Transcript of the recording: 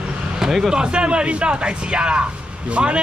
每一个大细尾恁兜的代志啊啦。按呢。